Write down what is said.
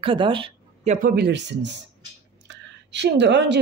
Kadar yapabilirsiniz. Şimdi önce.